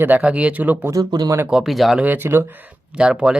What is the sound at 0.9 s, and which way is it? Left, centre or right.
Speech, right.